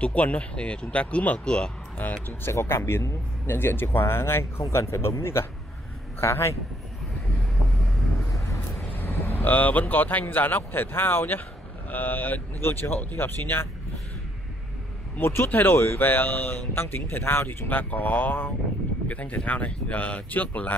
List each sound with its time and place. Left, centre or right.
0.0 s speech: left
2.0 s speech: left
2.5 s speech: left
8.9 s vehicle: left
9.4 s speech: left
12.6 s speech: left
15.1 s speech: left
17.6 s speech: left
19.0 s speech: left